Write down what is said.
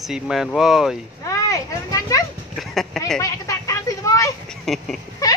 ស៊ីមែនវើយ ហើយហើយមិនញ៉ាំចឹងហើយបែកកតាកម្មស៊ីទៅមក។